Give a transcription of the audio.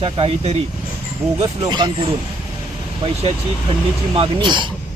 काहीतरी बोगस लोकांकडून पैशाची खंडणीची मागणी.